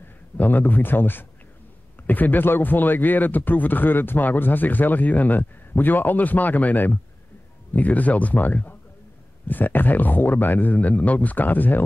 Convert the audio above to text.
Dan doen we iets anders. Ik vind het best leuk om volgende week weer te proeven, te geuren, te smaken. Het is hartstikke gezellig hier. En moet je wel andere smaken meenemen. Niet weer dezelfde smaken. Er zijn echt hele gore bij. De nootmuskaat is heel...